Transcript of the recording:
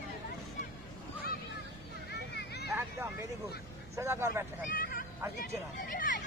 একদম very good. সোজা কর ব্যাটটা খালি, আর কিচ্ছু না।